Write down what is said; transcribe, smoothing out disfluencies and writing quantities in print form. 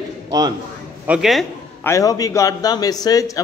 1. Okay, I hope you got the message.